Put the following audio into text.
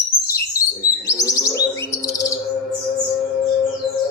(no speech)